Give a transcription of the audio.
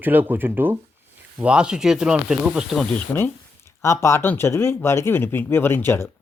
కూర్చుంటూ వాసు చేతిలోని తెలుగు పుస్తకం తీసుకుని ఆ పాఠం చదివి వాడికి వివరించాడు.